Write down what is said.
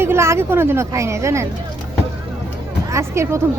এগুলো আগে কোনোদিনও খাই নাই জানেন, আজকের প্রথম।